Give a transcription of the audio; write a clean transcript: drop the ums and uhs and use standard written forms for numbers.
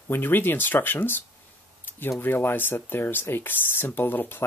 When you read the instructions, you'll realize that there's a simple little